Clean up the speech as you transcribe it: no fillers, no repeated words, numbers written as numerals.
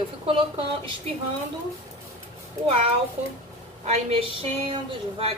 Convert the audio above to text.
Eu fui colocando, espirrando o álcool, aí mexendo devagar.